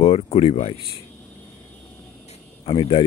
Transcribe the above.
2022। আমি দাঁড়িয়ে।